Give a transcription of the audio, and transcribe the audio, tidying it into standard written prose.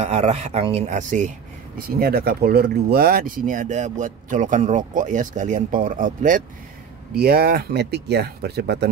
Arah angin AC. Di sini ada cup holder 2, di sini ada buat colokan rokok ya, sekalian power outlet. Dia matic ya, percepatan.